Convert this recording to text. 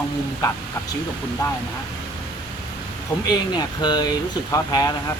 มุมกลับกับชีวิตของคุณได้นะฮะ ผมเองเนี่ยเคยรู้สึกท้อแท้นะครับ